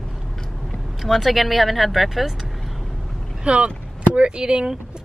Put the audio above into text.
Once again, we haven't had breakfast. So we're eating.